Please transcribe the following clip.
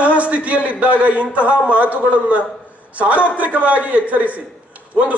ಸ್ಥಿತಿಯಲ್ಲಿದ್ದಾಗ ಇಂತಹ ಮಾತುಗಳನ್ನ ಸಾರ್ವತ್ರಿಕವಾಗಿ ಎಚ್ಚರಿಸಿ ಒಂದು.